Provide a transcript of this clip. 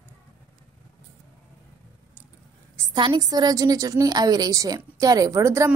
સ્થાનિક સ્વરાજ્યની ચૂંટણી આવી રહી છે ત્યારે વડોદરા.